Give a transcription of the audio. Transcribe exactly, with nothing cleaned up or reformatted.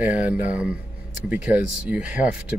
And um, because you have to